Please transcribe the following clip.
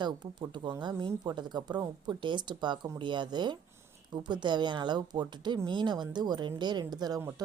உப்பு போட்டுக்கோங்க. மீன் போட்டதுக்கப்புறம் உப்பு டேஸ்ட்டு பார்க்க முடியாது. உப்பு தேவையான அளவு போட்டுட்டு மீனை வந்து ஒரு ரெண்டே ரெண்டு தடவை மட்டும்.